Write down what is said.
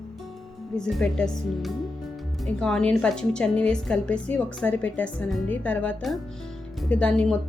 Whistle పెట్టేస్తున్నాను. ఇంకా onion, పచ్చిమిర్చి అన్నీ వేసి కలిపేసి ఒకసారి పెట్టేస్తానండి. తర్వాత ఇక దాన్ని మొత్తం.